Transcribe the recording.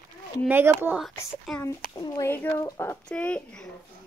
Mega Bloks and Lego update.